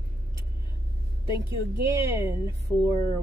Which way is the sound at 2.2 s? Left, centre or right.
Centre.